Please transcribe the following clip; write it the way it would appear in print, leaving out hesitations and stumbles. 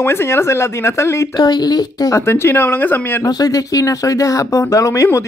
Voy a enseñar a hacer latina. ¿Estás lista? Estoy lista. Hasta en China hablan esa mierda. No soy de China, soy de Japón. Da lo mismo,